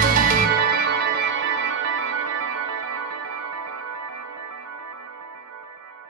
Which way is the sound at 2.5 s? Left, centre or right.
Right.